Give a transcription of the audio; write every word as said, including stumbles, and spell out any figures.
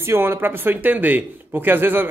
Funciona para a pessoa entender. Porque às vezes.